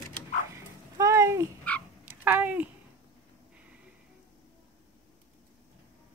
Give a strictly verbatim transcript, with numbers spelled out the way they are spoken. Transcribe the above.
Hi. Hi.